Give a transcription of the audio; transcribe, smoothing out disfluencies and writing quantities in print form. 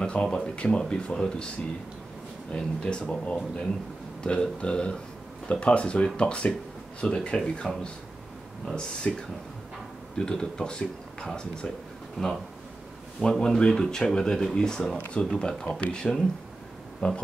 Come out, but it came out a bit for her to see, and that's about all. Then the pus is very toxic, so the cat becomes sick due to the toxic pus inside. Now, one way to check whether there is or not, so do by palpation. Now,